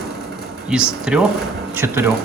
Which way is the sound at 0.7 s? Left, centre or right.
Centre.